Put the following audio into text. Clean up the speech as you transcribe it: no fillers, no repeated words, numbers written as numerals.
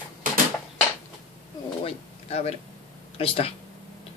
Uy, a ver, ahí está.